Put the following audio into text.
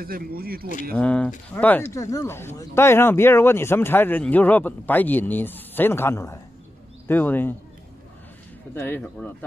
这模具做的。嗯，戴上别人问你什么材质，你就说白金，你谁能看出来？对不对？这戴一手了。